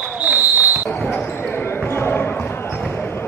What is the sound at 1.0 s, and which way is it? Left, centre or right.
Basketball bounce, left.